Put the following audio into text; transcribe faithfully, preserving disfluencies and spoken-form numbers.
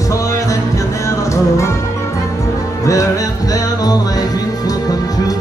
Sure that you're never alone. There and then all my dreams will come true.